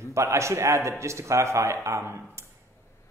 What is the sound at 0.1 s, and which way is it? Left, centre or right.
A man's voice, right.